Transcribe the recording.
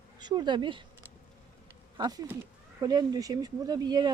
Şurada bir hafif polen döşemiş. Burada bir yere.